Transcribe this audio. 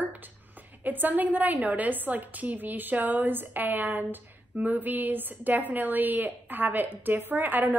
It's something that I noticed, like TV shows and movies definitely have it different. I don't know.